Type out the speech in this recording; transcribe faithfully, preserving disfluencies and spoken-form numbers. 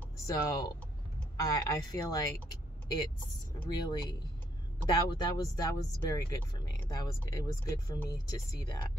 So I, I feel like it's really, that, that was, that was very good for me. That was, it was good for me to see that.